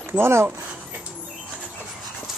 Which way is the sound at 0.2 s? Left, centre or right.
Right.